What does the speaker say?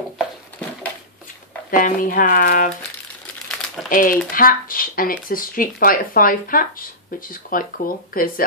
Then we have a patch, and it's a Street Fighter 5 patch, which is quite cool because